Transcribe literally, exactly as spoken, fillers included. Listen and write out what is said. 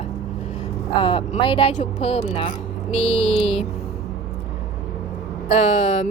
เอ่อไม่ได้ชุบเพิ่มนะ มี เอ่อ